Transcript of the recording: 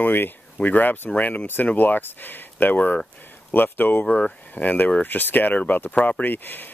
We grabbed some random Cinderblocks that were left over and they were just scattered about the property.